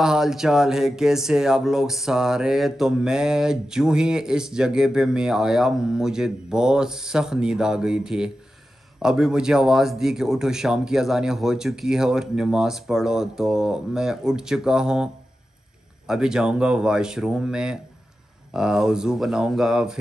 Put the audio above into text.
हाल चाल है, कैसे आप लोग सारे? तो मैं जो ही इस जगह पे मैं आया, मुझे बहुत सख्त नींद आ गई थी। अभी मुझे आवाज़ दी कि उठो, शाम की अजानें हो चुकी है और नमाज़ पढ़ो। तो मैं उठ चुका हूँ। अभी जाऊँगा वाशरूम में, वज़ू बनाऊँगा।